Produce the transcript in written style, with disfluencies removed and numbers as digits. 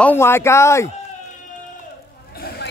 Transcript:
Bóng ngoài trời.